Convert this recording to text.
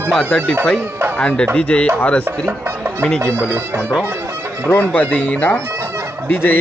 Sigma 35 and DJI RS3 mini gimbal use பண்ணுறோம். Drone பார்த்தீங்கன்னா DJI.